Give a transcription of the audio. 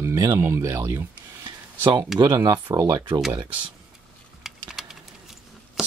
Minimum value. So good enough for electrolytics.